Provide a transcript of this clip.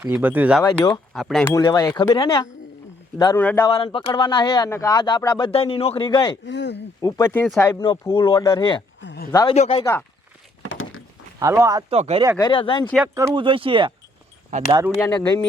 એ બધું જવા દો. આપણે શું લેવાય એ ખબર હે ને? દારૂ અડ્ડાવાળાને પકડવાના હે અને આજ આપણા બધાની નોકરી ગઈ. ઉપરથી સાહેબનો ફૂલ ઓર્ડર હે. જવા દો કાંઈકા. હાલો, આજ તો ઘરે ઘરે જઈને ચેક કરવું જોઈશે. આ દારૂડિયાને ગમી.